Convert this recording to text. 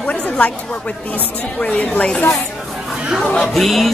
What is it like to work with these two brilliant ladies? These